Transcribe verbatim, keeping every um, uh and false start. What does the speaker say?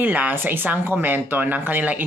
Nila sa isang komento ng kanilang.